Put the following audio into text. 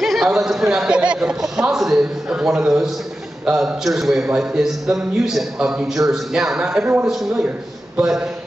I would like to point out that the positive of one of those Jersey way of life is the music of New Jersey. Now, not everyone is familiar, but